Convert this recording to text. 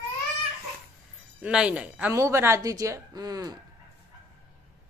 नहीं नहीं, अब मुंह बना दीजिए।